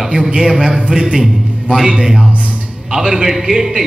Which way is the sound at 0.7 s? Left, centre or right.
Right.